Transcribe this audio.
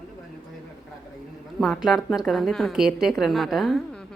మాట్లాడుతున్నారు కదండి, తన కేర్ టేకర్ అనమాట.